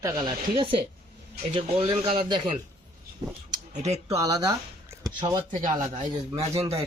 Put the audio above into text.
Colour, ঠিক আছে? এই যে গোল্ডেন কালার দেখেন, এটা একটু আলাদা, সবার থেকে আলাদা। এই যে ম্যাজেন্টা।